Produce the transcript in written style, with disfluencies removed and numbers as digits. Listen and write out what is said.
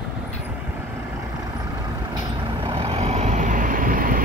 (no speech)